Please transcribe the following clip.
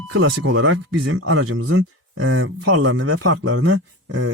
Klasik olarak bizim aracımızın farlarını ve parklarını.